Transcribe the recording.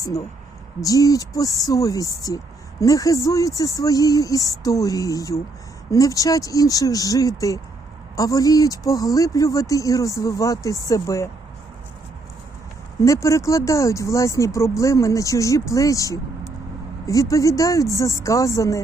Діють по совісті, не хизуються своєю історією, не вчать інших жити, а воліють поглиблювати і розвивати себе. Не перекладають власні проблеми на чужі плечі, відповідають за сказане.